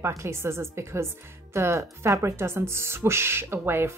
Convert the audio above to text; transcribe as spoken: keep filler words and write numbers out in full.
Buckley scissors because the fabric doesn't swoosh away.